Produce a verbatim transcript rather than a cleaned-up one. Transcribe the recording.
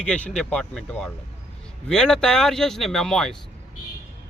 Irrigation department వాళ్ళు వీళ్ళు తయారు చేసిన మెమాయిస్.